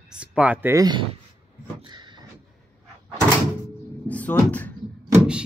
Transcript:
Spate sunt și